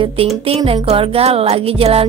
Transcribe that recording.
Ting Ting dan keluarga lagi jalan.